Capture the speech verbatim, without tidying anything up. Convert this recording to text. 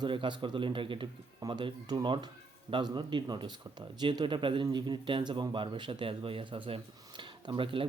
ধরে কাজ করতে হলে ইন্টারোগেটিভ আমাদের do not, does not, did not use করতে হয়। যেহেতু এটা present indefinite tense এবং ভার্বের সাথে এস বা ইএস আছে, তো আমরা কি লিখব?